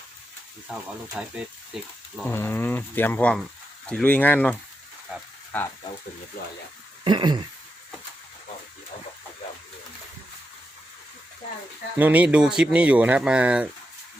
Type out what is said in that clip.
ที่เช้าเอารถไถไปเช็ครอ อืมเตรียมพร้อมสิลุยงานเนาะ ครับขาดเอาขึ้นเรียบร้อยแล้ว ก็ที่เอาดอกแล้ว นู่นนี้ดูคลิปนี้อยู่นะครับมา